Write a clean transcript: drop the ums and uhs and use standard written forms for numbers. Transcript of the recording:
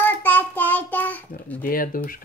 Дедушка.